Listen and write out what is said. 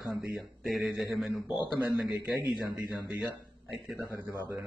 کھاندی آ۔ تیرے جیہے مینوں بہت ملن گے، کہہ گئی جاندی جاندی آ۔ ایتھے تاں فیر جواب دینا۔